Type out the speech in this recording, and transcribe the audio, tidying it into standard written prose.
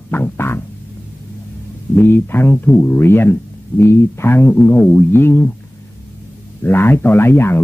ต่างๆมีทั้งทุเรียนมีทั้งโง่ยิง หลายต่อหลายอย่าง